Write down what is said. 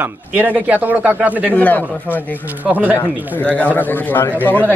এর আগে কি এত বড় কাঁকড়া আপনি দেখেছেন কখনো? কখনো দেখেননি? কখনো।